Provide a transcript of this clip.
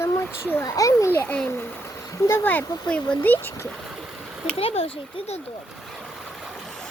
Намочила Емілі, Емілі. Ну давай попий водички, і треба вже йти додому.